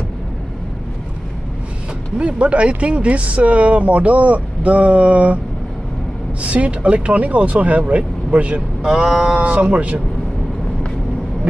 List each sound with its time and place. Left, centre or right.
2.1 s speech: right
6.4 s speech: right